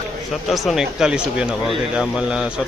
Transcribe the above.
1741 રૂપિયાના ભાવ છે આ માલના.